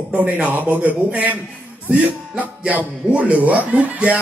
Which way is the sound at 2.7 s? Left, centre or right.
Right.